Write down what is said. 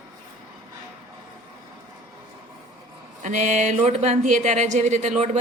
અને લોટ બાંધીએ ત્યારે જેવી રીતે લોટ